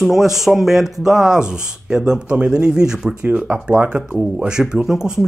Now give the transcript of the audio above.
Não é só mérito da ASUS, é também da NVIDIA, porque a placa, a GPU tem um consumo